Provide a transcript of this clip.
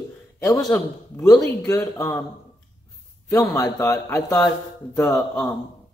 It was a really good film, I thought. I thought the